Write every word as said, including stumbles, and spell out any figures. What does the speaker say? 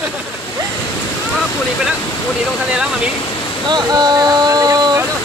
อ้าวปูหนีไปแล้วปูหนีลงทะเลแล้วมามี Uh-oh.